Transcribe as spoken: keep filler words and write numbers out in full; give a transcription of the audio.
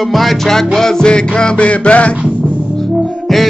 My track wasn't coming back. And